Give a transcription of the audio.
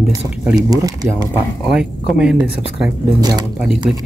Besok kita libur. Jangan lupa like, comment, dan subscribe. Dan jangan lupa diklik.